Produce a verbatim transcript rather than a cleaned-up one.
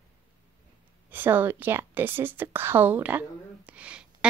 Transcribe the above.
So yeah, this is Dakota.